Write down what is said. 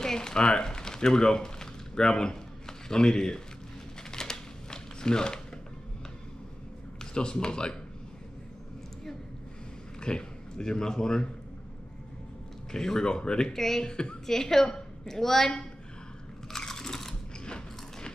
Okay. All right, here we go. Grab one. Don't eat it yet. Smell it. Still smells like. Okay, is your mouth watering? Okay, here we go. Ready? 3, 2, 1.